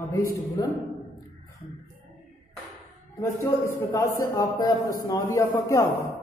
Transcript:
अभीष्ट गुणनखंड। तो बच्चों इस प्रकार से आपका यह प्रश्नावली आपका क्या होगा?